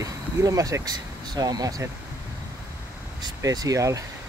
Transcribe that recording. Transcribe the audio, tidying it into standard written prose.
Ilmaiseksi saamaan sen special.